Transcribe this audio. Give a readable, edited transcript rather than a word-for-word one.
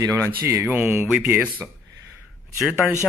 浏览器，用 VPS。其实，但是现。